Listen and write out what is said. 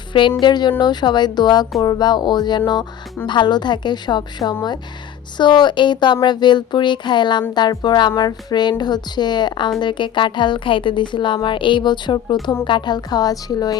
ফ্রেন্ডের জন্য সবাই দোয়া করবা, ও যেন ভালো থাকে সব সময়। সো এই তো আমরা ভেলপুরি খাইলাম। তারপর আমার ফ্রেন্ড হচ্ছে আমাদেরকে কাঁঠাল খাইতে দিছিল। আমার এই বছর প্রথম কাঁঠাল খাওয়া ছিল।